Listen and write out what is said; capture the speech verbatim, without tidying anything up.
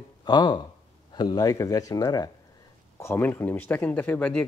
آه like از یادشم نره، کامنت خو نمیشته کنین. دفعه بعدی.